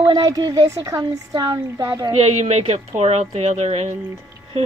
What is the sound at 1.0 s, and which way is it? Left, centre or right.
Speech, right.